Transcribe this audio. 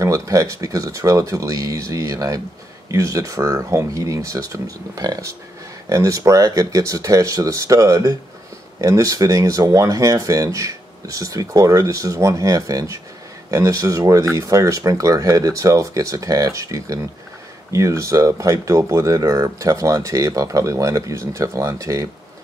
With PEX because it's relatively easy and I've used it for home heating systems in the past. And this bracket gets attached to the stud, and this fitting is a 1/2 inch. This is 3/4, this is 1/2 inch, and this is where the fire sprinkler head itself gets attached. You can use pipe dope with it or Teflon tape. I'll probably wind up using Teflon tape.